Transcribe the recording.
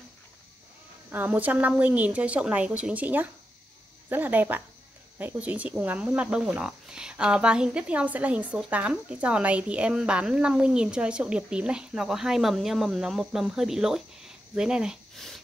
150.000 cho chậu này cô chú anh chị nhá. Rất là đẹp ạ. Đấy, cô chú anh chị cùng ngắm cái mặt bông của nó. Và hình tiếp theo sẽ là hình số 8. Cái giò này thì em bán 50.000 cho cái chậu điệp tím này. Nó có hai mầm nha, mầm nó một mầm hơi bị lỗi dưới này này.